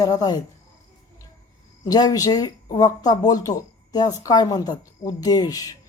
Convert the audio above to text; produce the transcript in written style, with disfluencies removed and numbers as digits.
आहेत. ज्याविषयी वक्ता बोलतो त्यास काय म्हणतात? उद्देश.